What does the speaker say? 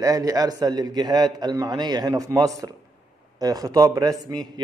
الأهلي أرسل للجهات المعنية هنا في مصر خطاب رسمي.